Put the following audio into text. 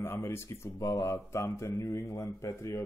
Americký futbal a tam ten New England Patriots.